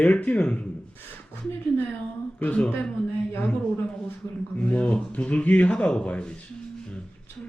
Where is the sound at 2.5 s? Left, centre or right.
Left.